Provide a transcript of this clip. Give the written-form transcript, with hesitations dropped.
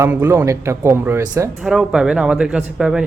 দামগুলো অনেকটা কম রয়েছে। এছাড়াও পাবেন আমাদের কাছে পাবেন।